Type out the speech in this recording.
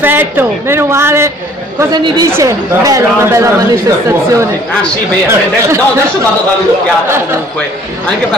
Perfetto, meno male. Cosa ne dice? Bella, una bella manifestazione. Ah sì, beh, adesso vado a dare un'occhiata comunque, anche perché.